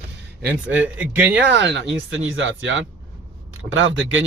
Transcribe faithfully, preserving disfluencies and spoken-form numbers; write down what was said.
Więc y, genialna inscenizacja. Naprawdę genialna.